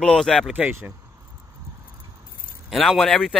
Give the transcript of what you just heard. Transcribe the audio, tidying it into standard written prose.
Blower's application. And I want everything.